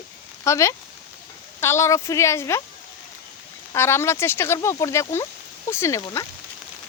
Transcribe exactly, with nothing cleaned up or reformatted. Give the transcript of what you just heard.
হবে, কালারও ফিরে আসবে। আর আমরা চেষ্টা করবো ওপর দিয়ে কোনো কুচি নেব না।